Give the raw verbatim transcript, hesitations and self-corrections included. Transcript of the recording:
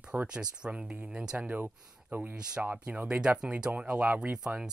Purchased from the Nintendo eShop. You know, they definitely don't allow refunds.